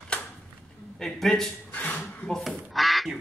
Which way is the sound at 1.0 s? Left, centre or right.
Centre.